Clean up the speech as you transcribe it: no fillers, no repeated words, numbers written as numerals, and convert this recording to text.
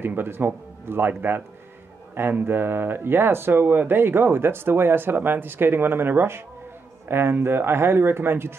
But it's not like that. And yeah, so there you go. That's the way I set up my antiskating when I'm in a rush. And I highly recommend you